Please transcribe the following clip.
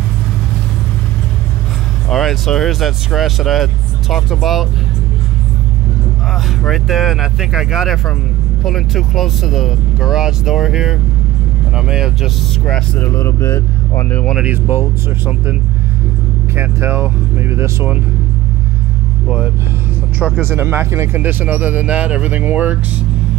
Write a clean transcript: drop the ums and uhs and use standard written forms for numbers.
All right, so here's that scratch that I had talked about right there, and I think I got it from pulling too close to the garage door here, and I may have just scratched it a little bit on one of these bolts or something. Can't tell, maybe this one. But the truck is in immaculate condition. Other than that, everything works.